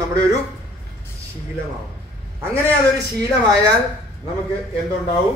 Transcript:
നമ്മുടെ ഒരു ശീലമാവണം. അങ്ങനെ അതൊരു ശീലമായാൽ നമുക്ക് എന്തുണ്ടാവും?